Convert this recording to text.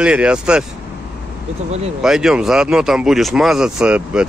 Валерий, оставь. Это Валерий. Пойдем, заодно там будешь мазаться.